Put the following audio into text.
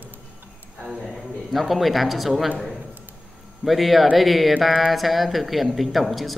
Nó có 18 chữ số mà. Vậy thì ở đây thì ta sẽ thực hiện tính tổng của chữ số.